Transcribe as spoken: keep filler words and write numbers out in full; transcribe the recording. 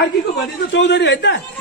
कार्कीको भतिजो चौधरी होइन त?